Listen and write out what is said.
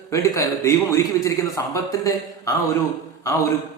വേണ്ടി ദൈവം ഒരുക്കി വെച്ചിരിക്കുന്ന സമ്പത്തിന്റെ ആ ഒരു